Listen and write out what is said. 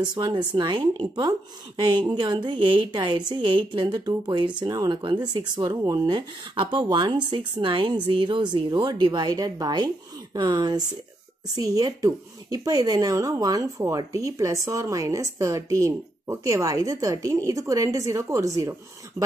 This one is 9. இப்போ இங்கே வந்து 8 ஆயிடுச்சு. 8லேருந்து 2 போயிருச்சுன்னா உனக்கு வந்து 6 வரும், 1. அப்போ 16900 divided by, see here, 2. இப்போ இது என்ன ஆகும்னா 140 plus or minus 13, ஓகேவா? இது 13, இதுக்கு ரெண்டு ஜீரோக்கு ஒரு ஜீரோ.